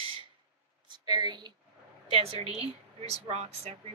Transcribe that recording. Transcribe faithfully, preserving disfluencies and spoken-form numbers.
It's very deserty. There's rocks everywhere.